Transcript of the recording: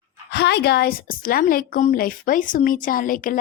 Hi guys, അസ്സലാമു അലൈക്കും. Life by Sumi ചാനലിലേക്ക്.